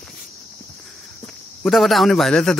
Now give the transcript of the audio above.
उताबाट आउने भाइलाई त।